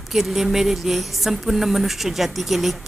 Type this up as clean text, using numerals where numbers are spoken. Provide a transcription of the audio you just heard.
के लिए, मेरे लिए, संपूर्ण मनुष्य जाति के लिए।